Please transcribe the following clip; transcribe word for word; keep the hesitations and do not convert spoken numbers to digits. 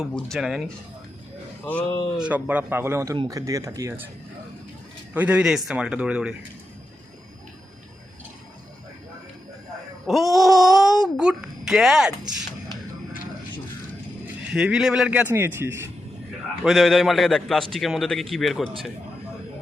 বুঝছে না জানিস, সব বাড়া পাগলের মতন মুখের দিকে তাকিয়ে আছে। ওই দে, ওই দে, এসছে মালটা দৌড়ে দৌড়ে। ও good catch, heavy লেভেলের ক্যাচ নিয়েছিস। ওই দে, ওই দে, ওই মালটাকে দেখ, প্লাস্টিকের মধ্যে থেকে কি বের করছে।